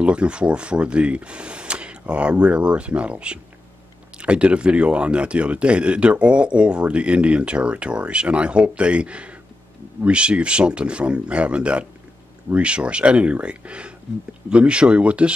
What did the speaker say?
Looking for the rare earth metals. I did a video on that the other day. They're all over the Indian territories, and I hope they receive something from having that resource. At any rate, let me show you what this